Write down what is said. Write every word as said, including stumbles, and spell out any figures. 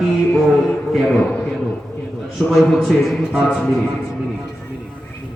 কি ও কেন? সময় হচ্ছে পাঁচ মিনিট।